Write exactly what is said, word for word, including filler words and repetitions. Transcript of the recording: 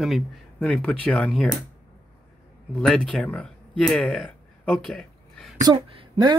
Let me let me put you on here. L E D camera. Yeah. Okay. So now.